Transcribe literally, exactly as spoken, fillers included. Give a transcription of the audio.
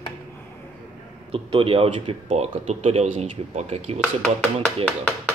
Tutorial de pipoca, tutorialzinho de pipoca. Aqui você bota manteiga, ó.